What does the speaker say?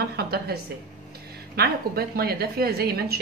هنحضرها إزاي؟ معايا كوباية مية دافيه زي ما أنتم.